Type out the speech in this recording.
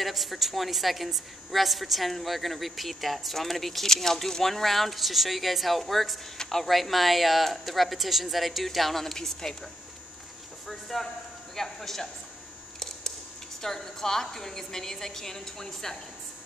Sit-ups for 20 seconds, rest for 10, and we're going to repeat that. So I'm going to be keeping, I'll do one round to show you guys how it works. I'll write my the repetitions that I do down on the piece of paper. So first up, we got push-ups. Starting the clock, doing as many as I can in 20 seconds.